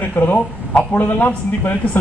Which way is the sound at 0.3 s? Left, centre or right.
Left.